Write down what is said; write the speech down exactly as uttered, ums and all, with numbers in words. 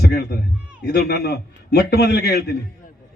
ಹೇಳ್ತಾರೆ. ಇದು ನಾನು ಮೊಟ್ಟ ಮೊದಲಿಗೆ ಹೇಳ್ತೀನಿ.